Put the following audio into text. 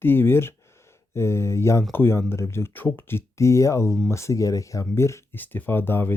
bir yankı uyandırabilecek, çok ciddiye alınması gereken bir istifa daveti.